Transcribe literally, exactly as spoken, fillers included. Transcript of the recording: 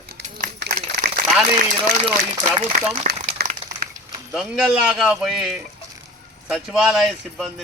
కానీ ఈరోజు ఈ ప్రభుత్వం దొంగల్లాగా పోయి సచివాలయ సిబ్బంది.